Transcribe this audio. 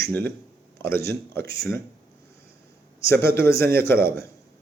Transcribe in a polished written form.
Düşünelim aracın aküsünü. Separatör bezlerini yakar abi.